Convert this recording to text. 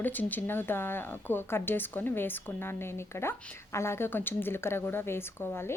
చిన్న చిన్నగా కట్ చేసుకొని వేసుకున్నాను నేను ఇక్కడ. అలాగే కొంచెం జీలకర్ర కూడా వేసుకోవాలి.